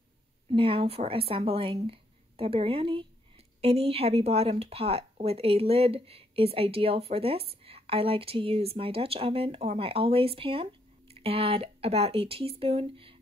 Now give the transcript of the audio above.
Now for assembling the biryani. Any heavy bottomed pot with a lid is ideal for this. I like to use my Dutch oven or my Always pan. Add about a teaspoon